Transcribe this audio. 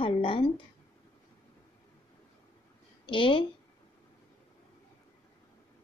हलंत ए।